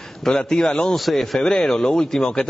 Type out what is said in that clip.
Relativa al 11 de febrero, lo último que